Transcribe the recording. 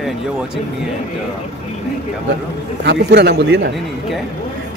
And you're watching me at क्या बोल रहा हूँ? आपको पूरा नाम बोलिए ना। नहीं, क्या है?